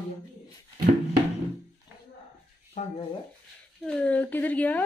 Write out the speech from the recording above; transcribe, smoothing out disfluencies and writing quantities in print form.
कहाँ गया यार? किधर गया?